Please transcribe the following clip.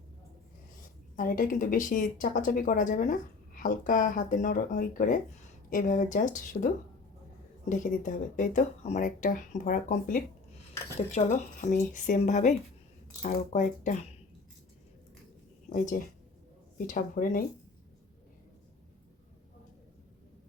আর এটা কিন্তু বেশি চাপাচাপি করা যাবে না, হালকা হাতে নরম করে এভাবে জাস্ট শুধু ঢেকে দিতে হবে। এই তো আমার একটা ভরা কমপ্লিট। তো চলো আমি সেমভাবে আরও কয়েকটা ওই যে পিঠা ভরে নেই।